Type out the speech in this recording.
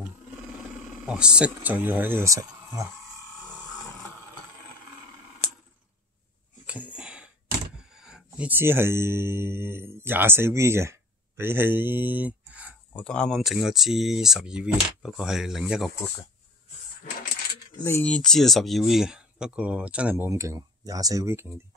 哦，熄就要喺呢度熄啊。OK，呢支係24V 嘅，比起我都啱啱整咗支12V，不過係另一個 group 嘅。呢支係12V 嘅，不過真係冇咁勁，24V 勁啲。